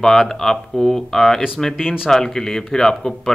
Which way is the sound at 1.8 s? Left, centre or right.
Centre.